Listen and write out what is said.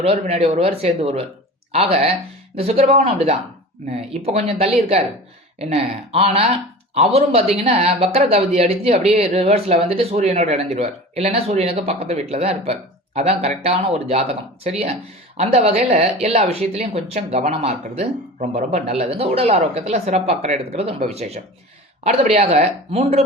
ஒருவர் பின்னாடி ஒருவர் சேர்ந்து ஒருவர். ஆக இந்த சுக்கிர பகவான் அப்படிதான். இப்போ கொஞ்சம் தள்ளி இருக்கார் என்ன, ஆனால் அவரும் பார்த்தீங்கன்னா வக்கர கவதி அடித்து அப்படியே ரிவர்ஸில் வந்துட்டு சூரியனோட இணைஞ்சிருவார். இல்லைன்னா சூரியனுக்கு பக்கத்து வீட்டில் தான் இருப்பார். அதான் கரெக்டான ஒரு ஜாதகம். சரியா? அந்த வகையில் எல்லா விஷயத்துலையும் கொஞ்சம் கவனமாக இருக்கிறது ரொம்ப ரொம்ப நல்லதுங்க. உடல் ஆரோக்கியத்தில் சிறப்பாக அக்கறை எடுத்துக்கிறது ரொம்ப விசேஷம். அடுத்தபடியாக 3.